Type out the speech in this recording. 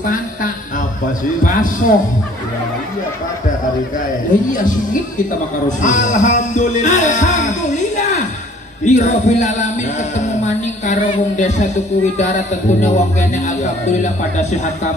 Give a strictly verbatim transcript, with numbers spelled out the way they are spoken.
Pantak. Apa sih? Basoh. Ya iya pada kali kae. Ya iya sengit kita maka Rasulullah. Alhamdulillah. Alhamdulillah. Di Rabbil alamin ketemu maning karo wong desa Tuku Widara, tentunya wong kene alhamdulillah pada sehat.